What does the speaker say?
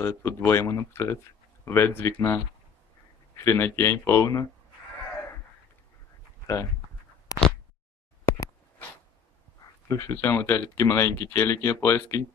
Але тут двоє можна подивитися. Вид з вікна. Хренотень повна. Так. Тут ще в цьому готелі такий маленький телек є польський.